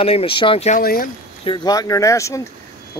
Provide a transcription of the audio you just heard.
My name is Sean Callahan here at Glockner in Ashland.